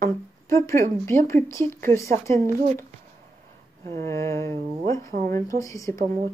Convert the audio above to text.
Un peu plus, bien plus petite que certaines autres. Ouais, enfin en même temps, si c'est pas mon.